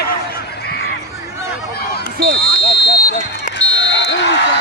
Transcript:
Yusuf. Yat yat yat.